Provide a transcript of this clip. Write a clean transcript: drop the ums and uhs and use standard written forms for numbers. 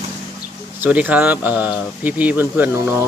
สวัสดีครับพี่ๆเพื่อนๆน้องๆ